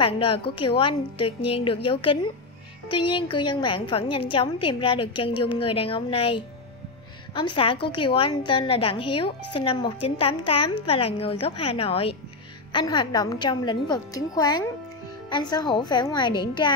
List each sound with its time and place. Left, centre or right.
0.0 s a woman's voice: left
7.5 s a woman's voice: left